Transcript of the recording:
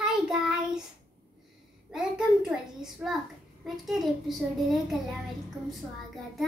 Hi guys, welcome to Aji's vlog. മറ്റൊരു എപ്പിസോഡിലേക്ക് എല്ലാവർക്കും സ്വാഗതം.